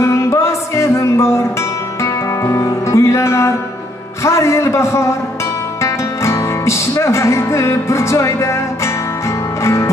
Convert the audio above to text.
Bos erim bor, uylanar har yil bahor, ishlamaydi bir joyda.